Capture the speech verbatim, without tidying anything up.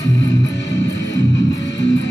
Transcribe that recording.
(no speech)